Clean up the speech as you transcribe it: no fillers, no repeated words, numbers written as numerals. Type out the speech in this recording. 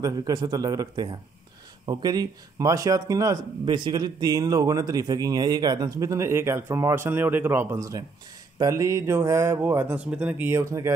फ़िक्र से तल्लुक़ रखते हैं। ओके जी, माशियात की ना बेसिकली तीन लोगों ने तारीफ़ें की हैं, एक एडम स्मिथ ने, एक अल्फ्रेड मार्शल ने और एक रॉबिन्स ने। पहली जो है वो एडम स्मिथ ने की है, उसने कहा।